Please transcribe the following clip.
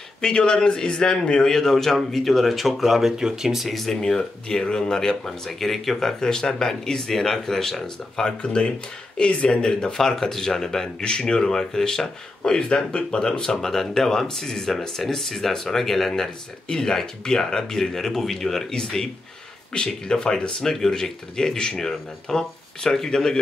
Videolarınız izlenmiyor ya da hocam videolara çok rağbet yok, kimse izlemiyor diye yorumlar yapmanıza gerek yok arkadaşlar. Ben izleyen arkadaşlarınızın da farkındayım. İzleyenlerin de fark atacağını ben düşünüyorum arkadaşlar. O yüzden bıkmadan usanmadan devam. Siz izlemezseniz sizden sonra gelenler izler. İlla ki bir ara birileri bu videoları izleyip bir şekilde faydasını görecektir diye düşünüyorum ben. Tamam. Bir sonraki videomda görüşmek